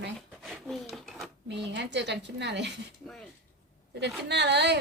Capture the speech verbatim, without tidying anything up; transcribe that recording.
ไหม มี มีงั้นเจอกันคลิปหน้าเลย ไม่ เจอกันคลิปหน้าเลย